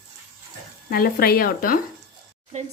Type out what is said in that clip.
நல்லா ஃப்ரை ஆகட்டும். ஃப்ரெண்ட்ஸ்.